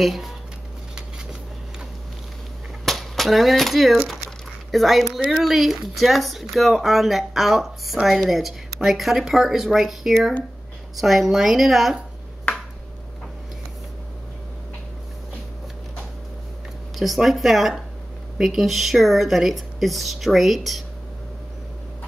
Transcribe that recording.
What I'm going to do is I literally just go on the outside of the edge. My cutting part is right here, so I line it up just like that, making sure that it is straight.